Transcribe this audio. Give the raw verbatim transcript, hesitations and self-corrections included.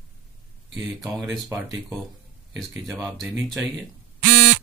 ये कांग्रेस पार्टी को इसकी जवाब देनी चाहिए।